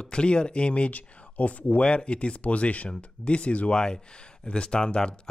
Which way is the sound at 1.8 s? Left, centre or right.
Left.